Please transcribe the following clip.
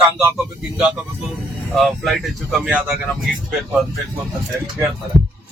ಹಂಗ ಹಾಕೋಬೇಕು, ಹಿಂಗ ಹಾಕೋಬೇಕು, ಫ್ಲೈಟ್ ಹೆಚ್ಚು ಕಮ್ಮಿ ಆದಾಗ ನಮ್ಗೆ ಇದ್ ಬೇಕು, ಅದ್ ಬೇಕು ಅಂತ ಹೇಳಿ ಕೇಳ್ತಾರೆ.